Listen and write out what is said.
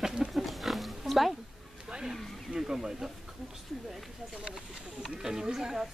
Zwei. Nun komm weiter. Das sind keine.